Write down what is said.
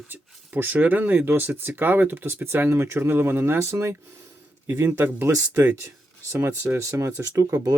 Поширений, досить цікавий, тобто спеціальними чорнилами нанесений, і він так блистить. Сама ця штука.